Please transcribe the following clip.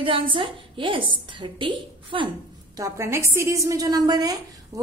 The answer? Yes, 31. तो आपका next series में जो नंबर है वो।